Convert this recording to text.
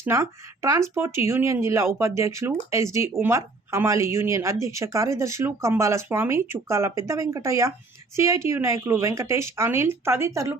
Transport union జిల్లా ఉపాధ్యక్షులు SD Umar, హమాలీ యూనియన్ అధ్యక్ష కార్యదర్శులు కంబాల స్వామి, చుక్కాల పెద్ద వెంకటయ్య, సిఐటియు నాయకులు వెంకటేష్, అనిల్ తదితరులు.